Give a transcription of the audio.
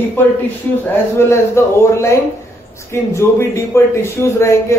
Deeper tissues as well as the overlying skin, जो भी deeper tissues रहेंगे।